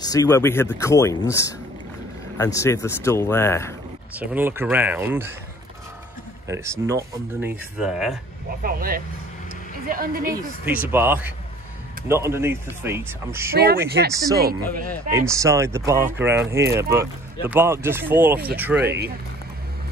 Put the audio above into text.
See where we hid the coins and see if they're still there. So I'm going to look around and it's not underneath there. What about this? Is it underneath the Piece of bark. Not underneath the feet. I'm sure we hid some inside the bark around here, but the bark does fall off the tree.